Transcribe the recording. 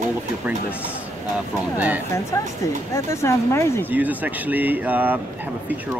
All of your printers from there. Fantastic. That sounds amazing. Users actually have a feature.